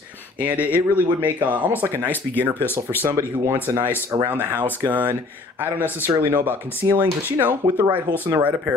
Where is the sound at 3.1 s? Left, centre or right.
Right.